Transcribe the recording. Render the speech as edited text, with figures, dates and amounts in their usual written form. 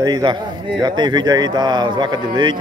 Aí já tem vídeo aí das vacas de leite.